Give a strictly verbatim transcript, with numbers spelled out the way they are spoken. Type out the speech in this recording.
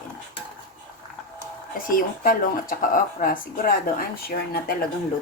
Kasi yung talong at saka okra, sigurado, I'm sure na talagang luto.